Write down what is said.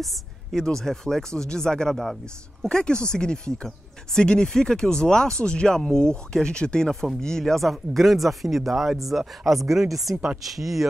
E dos reflexos desagradáveis. O que é que isso significa? Significa que os laços de amor que a gente tem na família, as grandes afinidades, as grandes simpatias,